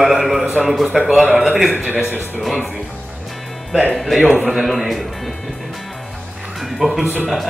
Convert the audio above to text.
Sanno questa cosa, guardate che c'è da essere stronzi. Beh, io ho un fratello negro. Ti può consolare.